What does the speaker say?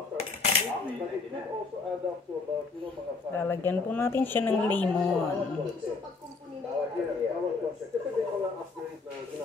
Lalagyan po natin siya ng lemon. Bawat kotse. Kasi may mga upgrade na.